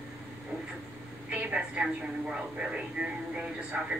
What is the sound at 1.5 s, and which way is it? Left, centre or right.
A woman's voice, centre.